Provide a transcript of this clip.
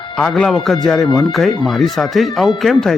આગલા વખત જ્યારે મન કહે, મારી સાથે જ આવું કેમ થાય?